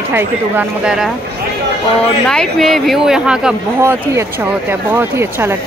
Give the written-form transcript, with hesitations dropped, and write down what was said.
मिठाई की दुकान वगैरह है। और नाइट में व्यू यहाँ का बहुत ही अच्छा होता है, बहुत ही अच्छा लगता है।